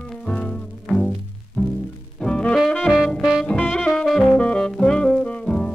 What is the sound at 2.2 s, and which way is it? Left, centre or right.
Brass instrument, left.